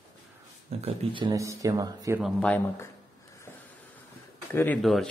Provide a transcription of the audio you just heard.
Накопительная система фирмы Баймак. Коридорчик.